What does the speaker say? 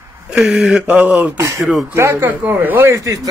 Halal ti krug. Tako, kome, voliš ti.